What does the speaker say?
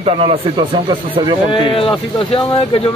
Cuéntanos la situación que sucedió contigo. La situación es que yo